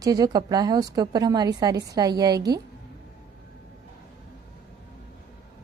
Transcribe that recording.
जो कपड़ा है उसके ऊपर हमारी सारी सिलाई आएगी।